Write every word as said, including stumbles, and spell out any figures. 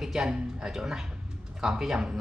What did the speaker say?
Cái chân ở chỗ này. Còn cái dòng.